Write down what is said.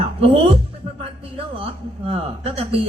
โอ้โหเป็นพันๆปีแล้วเหรอ เออ ตั้งแต่ปี